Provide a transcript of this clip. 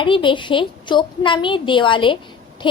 বেশে চোখ নামিয়ে দেওয়ালে।